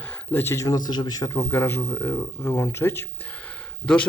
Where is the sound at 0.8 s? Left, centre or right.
Left.